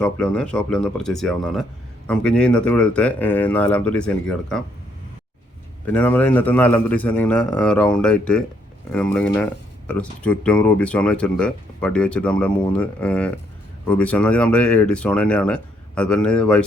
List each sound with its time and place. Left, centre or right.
0.0 s speech: centre
5.8 s speech: centre